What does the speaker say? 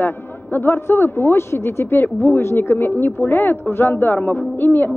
На Дворцовой площади теперь булыжниками не пуляют в жандармов, ими